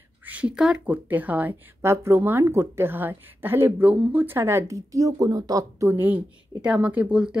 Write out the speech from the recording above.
স্বীকার করতে হয় বা প্রমাণ করতে হয়, তাহলে ব্রহ্ম ছাড়া দ্বিতীয় কোনো তত্ত্ব নেই, এটা আমাকে বলতে।